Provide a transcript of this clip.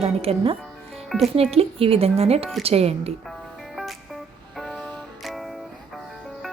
దానికన్నా డెఫినెట్లీ ఈ విధంగానే ట్రై చేయండి.